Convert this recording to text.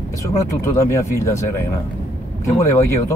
E soprattutto da mia figlia Serena, che voleva che io